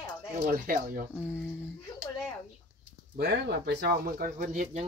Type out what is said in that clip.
ยังบ่แล้วอยู่ ยังบ่แล้วอยู่ เบิ่งว่าไปซ่องเบิ่งก่อนเพิ่นเฮ็ดหยัง